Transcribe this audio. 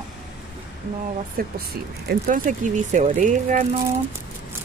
no va a ser posible. Entonces aquí dice orégano.